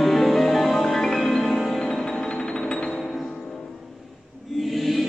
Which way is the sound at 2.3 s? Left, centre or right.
Left.